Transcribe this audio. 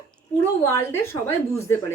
পুরো ওয়ার্ল্ডে সবাই বুঝতে পারে।